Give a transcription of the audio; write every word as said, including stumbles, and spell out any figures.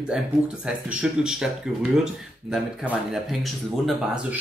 Gibt ein Buch, das heißt Geschüttelt statt gerührt, und damit kann man in der Pengschüssel wunderbar so